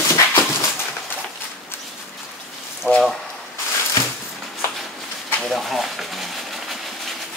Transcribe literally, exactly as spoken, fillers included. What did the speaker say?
Well, we don't have to.